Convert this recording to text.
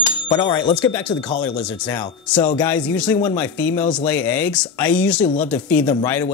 But all right, let's get back to the collar lizards now. So guys, usually when my females lay eggs, I usually love to feed them right away.